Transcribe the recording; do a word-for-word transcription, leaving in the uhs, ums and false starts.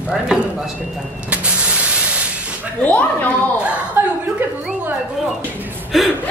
깔면은 맛있겠다. 뭐하냐? 아, 이거 이렇게 부는 거야, 이거.